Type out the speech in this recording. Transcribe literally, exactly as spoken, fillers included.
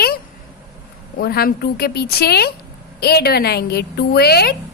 और हम टू के पीछे एट बनाएंगे, टू एट।